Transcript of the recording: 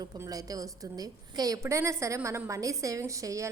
రూపంలో అయితే వస్తుంది. ఇక ఎప్పుడైనా సరే మనం మనీ సేవింగ్స్ చేయాలి.